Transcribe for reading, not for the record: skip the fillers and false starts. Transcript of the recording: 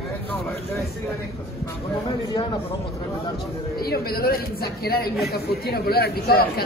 No, deve essere così. Secondo me Liliana però potrebbe darci delle... Io non vedo l'ora di inzaccherare il mio cappottino colore albicocca.